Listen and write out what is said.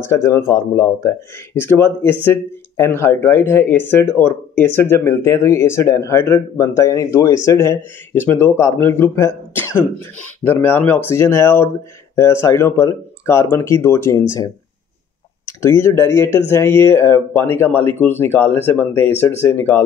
इसका general formula होता है। इसके बाद एसिड एनहाइड्राइड है, एसिड और एसिड जब मिलते हैं तो ये एसिड एनहाइड्राइड बनता है, यानी दो एसिड हैं, इसमें दो कार्बोनिल ग्रुप है, दरमियान में ऑक्सीजन है और साइडों पर कार्बन की दो चेन्स हैं। तो ये जो डेरिवेटिव्स हैं ये पानी का मॉलिक्यूल्स निकालने से बनते हैं, एसिड से निकाल।